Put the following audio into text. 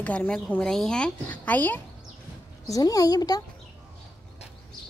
घर में घूम रही हैं। आइए जुनी, आइए बेटा।